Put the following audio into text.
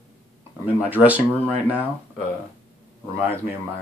I'm in my dressing room right now. Reminds me of my